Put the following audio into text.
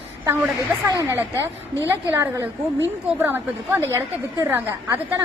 தங்களோட விவசாய நிலத்தை நிலக்கிழார்களுக்கும் மின் கோபுரம் அமைப்பதற்கும் அந்த இடத்தை வித்துடுறாங்க. அதைத்தான்.